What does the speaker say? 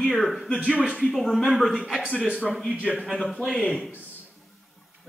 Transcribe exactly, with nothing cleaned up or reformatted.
Year, the Jewish people remember the Exodus from Egypt and the plagues.